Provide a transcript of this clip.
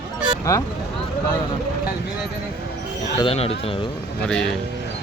ఒక్కదాన్ని అడుగుతున్నారు మరి.